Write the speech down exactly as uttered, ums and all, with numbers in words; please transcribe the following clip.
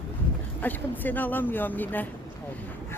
Aşkım, seni alamıyorum yine.